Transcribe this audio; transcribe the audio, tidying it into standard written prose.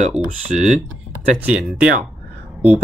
的50，再减掉5。